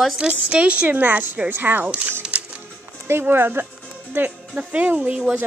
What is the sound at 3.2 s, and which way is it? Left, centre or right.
Speech, right.